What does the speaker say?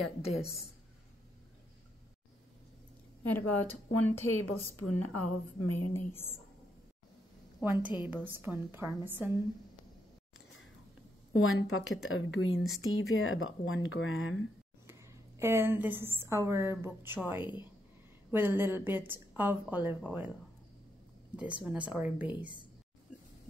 Get this. And about 1 tablespoon of mayonnaise, 1 tablespoon parmesan, 1 packet of green stevia, about 1 gram. And this is our bok choy with a little bit of olive oil. This one is our base.